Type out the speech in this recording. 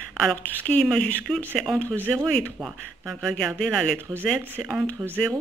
Alors tout ce qui est majuscule, c'est entre 0 et 3. Donc regardez, la lettre Z, c'est entre 0.